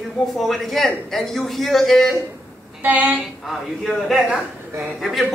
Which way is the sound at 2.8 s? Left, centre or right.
Right.